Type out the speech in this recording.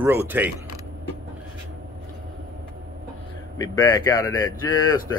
Rotate. Let me back out of that just a